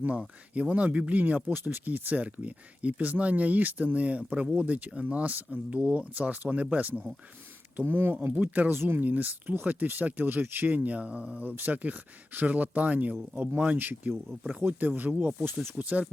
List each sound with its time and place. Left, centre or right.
0.2 s speech: right
7.9 s speech: right
8.4 s speech: right
8.7 s speech: right
9.0 s speech: right
13.7 s speech: right